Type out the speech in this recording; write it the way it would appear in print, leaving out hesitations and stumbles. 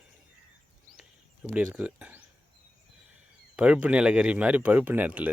இப்படி இருக்குது. பழுப்பு நிலக்கரி மாதிரி பழுப்பு நிறத்தில்.